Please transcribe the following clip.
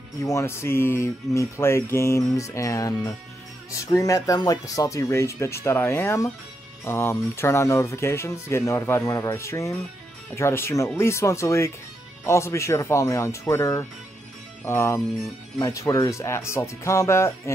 You want to see me play games and scream at them like the salty rage bitch that I am. Turn on notifications to get notified whenever I stream. I try to stream at least once a week. Also, be sure to follow me on Twitter. My Twitter is @saltycombat,